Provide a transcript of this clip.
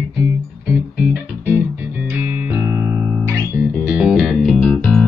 (no speech)